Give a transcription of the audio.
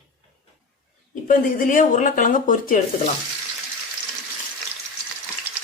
இப்போ இந்த இதுலேயே உருளைக்கிழங்கு பொரித்து எடுத்துக்கலாம்.